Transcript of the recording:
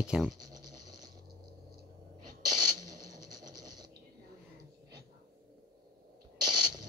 Him.